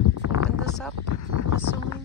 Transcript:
Open this up, I'm assuming.